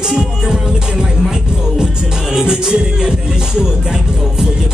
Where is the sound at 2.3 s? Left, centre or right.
Centre.